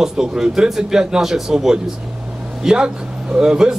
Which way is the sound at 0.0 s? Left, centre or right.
Centre.